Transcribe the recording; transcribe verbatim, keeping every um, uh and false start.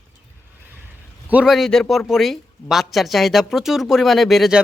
কুরবানি ঈদের পরপরই বাচ্চার চাহিদা প্রচুর পরিমাণে বেড়ে যাবে।